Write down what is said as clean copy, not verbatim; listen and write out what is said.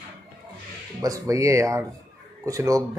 बस वही है यार, कुछ लोग।